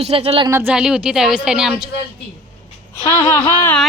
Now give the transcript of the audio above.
दुसऱ्याच्या लग्नात झाली होती, त्यावेळेस त्यांनी आमच्या, हां हां हां.